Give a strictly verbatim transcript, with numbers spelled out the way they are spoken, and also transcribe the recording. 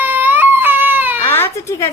আচ্ছা, ঠিক আছে।